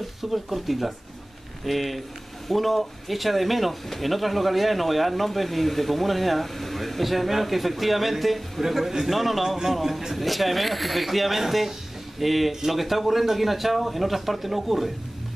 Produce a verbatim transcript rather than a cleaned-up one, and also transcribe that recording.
Súper cortita. Eh, uno echa de menos en otras localidades, no voy a dar nombres ni de comunas ni nada, echa de menos que efectivamente, no, no, no, no, no, echa de menos que efectivamente eh, lo que está ocurriendo aquí en Achao en otras partes no ocurre.